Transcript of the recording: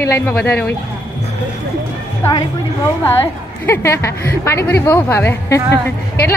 લાઈનમાં વધારે હોય. પાણીપુરી બહુ ભાવે. પાણીપુરી બહુ ભાવે. કેટલા?